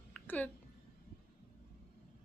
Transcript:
끝.